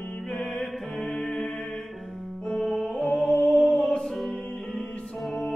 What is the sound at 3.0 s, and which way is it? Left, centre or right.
Music, left.